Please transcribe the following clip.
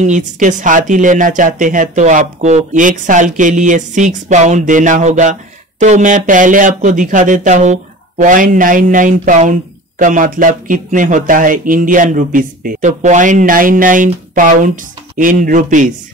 इसके साथ ही लेना चाहते हैं तो आपको एक साल के लिए 6 पाउंड देना होगा। तो मैं पहले आपको दिखा देता हूँ 0.99 पाउंड का मतलब कितने होता है इंडियन रुपीस पे। तो 0.99 pounds in rupees.